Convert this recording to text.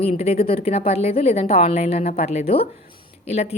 ఇంటి దగ్గర దొరికినా పర్లేదు, లేదంటే ఆన్లైన్లో అయినా పర్లేదు. ఇలా.